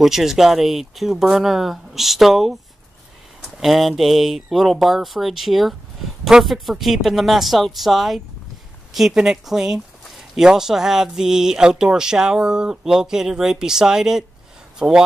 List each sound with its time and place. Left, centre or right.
0.0 s speech: centre
3.5 s speech: centre
14.8 s speech: right